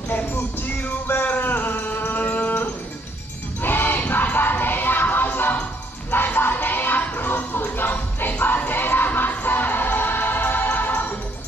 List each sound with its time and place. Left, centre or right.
0.1 s music: left